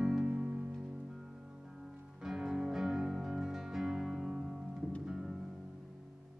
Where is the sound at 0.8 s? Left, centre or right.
Centre.